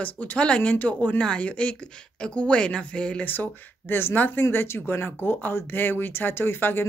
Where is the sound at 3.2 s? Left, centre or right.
Left.